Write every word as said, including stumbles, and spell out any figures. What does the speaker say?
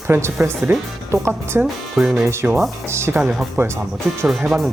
French press를 똑같은 brewing ratio와 시간을 확보해서 한번 추출을 해봤는데.